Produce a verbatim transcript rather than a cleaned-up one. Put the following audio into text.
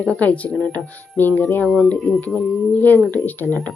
ഒക്കെ കഴിച്ചിരിക്കണം കേട്ടോ. മീൻകറി ആവുകൊണ്ട് എനിക്ക് വലിയ അങ്ങോട്ട് ഇഷ്ടമല്ല കേട്ടോ.